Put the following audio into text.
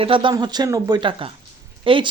এটার দাম হচ্ছে 90 টাকা। এই।